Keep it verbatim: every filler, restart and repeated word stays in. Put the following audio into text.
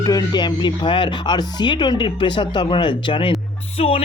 Twenty amplifier আর CA টোয়েন্টির pressure তো আপনারা জানেন। সো।